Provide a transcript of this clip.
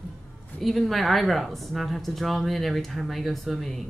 Even my eyebrows, not have to draw them in every time I go swimming.